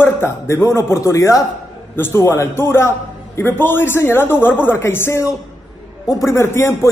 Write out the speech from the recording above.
Puerta, de nuevo una oportunidad, no estuvo a la altura. Y me puedo ir señalando jugador por jugador. Caicedo, un primer tiempo.